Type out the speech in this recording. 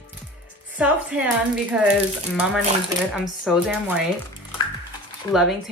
Self-tan because mama needs it. I'm so damn white. Loving